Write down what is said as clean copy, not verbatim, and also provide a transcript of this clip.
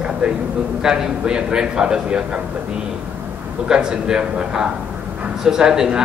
Kata you bukan you punya grandfather punya company, bukan Sendirian Berhad. So saya dengar.